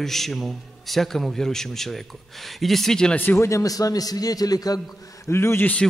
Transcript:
Всякому верующему человеку. И действительно, сегодня мы с вами свидетели, как люди сегодня.